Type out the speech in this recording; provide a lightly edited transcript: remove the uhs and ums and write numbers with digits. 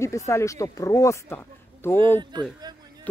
Писали, что просто толпы.